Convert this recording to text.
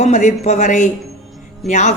அவமதிப்பவரை.